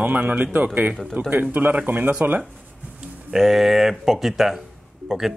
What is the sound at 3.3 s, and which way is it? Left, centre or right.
Speech, centre.